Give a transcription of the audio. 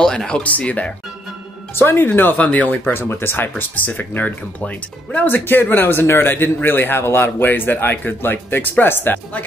And I hope to see you there. So I need to know if I'm the only person with this hyper-specific nerd complaint. When I was a kid, when I was a nerd, I didn't really have a lot of ways that I could, like, express that. Like,